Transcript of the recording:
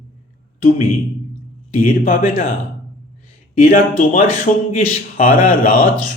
তুমি টের পাবে না, এরা তোমার সঙ্গে সারা রাত।